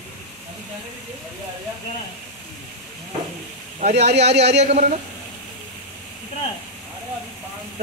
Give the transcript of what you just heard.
Arya Arya Arya Arya camera ना। कितना है?